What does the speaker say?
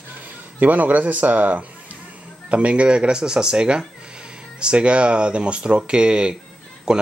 Y bueno, también gracias a Sega, Sega demostró que con